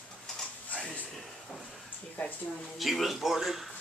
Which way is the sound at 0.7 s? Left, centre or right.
Left.